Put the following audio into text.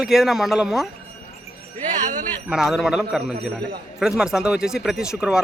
ఏదైనా మండలము మన ఆదోని మండలం, కర్నూలు జిల్లానే. ఫ్రెండ్స్, మన సంత వచ్చేసి ప్రతి శుక్రవారం.